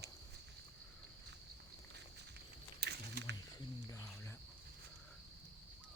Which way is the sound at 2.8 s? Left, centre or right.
Right.